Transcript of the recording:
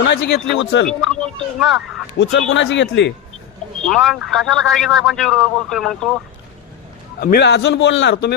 कुणाची घेतली उचल? बोलतोय ना. उचल कुणाची घेतली? मग कशाला काय साहेबांच्या विरोधात बोलतोय मग तू? मी अजून बोलणार तुम्ही.